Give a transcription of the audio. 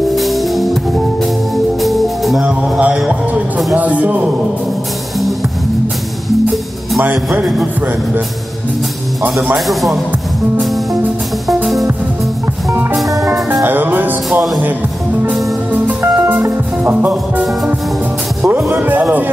Now, I want to introduce to you my very good friend on the microphone. I always call him Hello.